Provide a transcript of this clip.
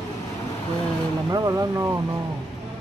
Pues la mera verdad no.